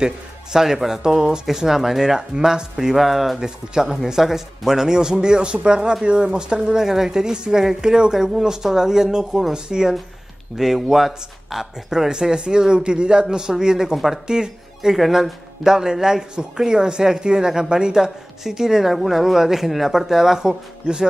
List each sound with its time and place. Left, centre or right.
0.0 s speech: centre
3.0 s speech: centre
3.3 s speech: right
3.9 s speech: centre
10.6 s speech: centre
11.9 s speech: centre
13.9 s speech: centre
14.2 s speech: right
15.0 s speech: centre
15.6 s speech: centre
18.9 s speech: centre
20.3 s speech: right